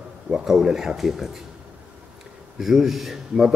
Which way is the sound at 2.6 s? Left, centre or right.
Centre.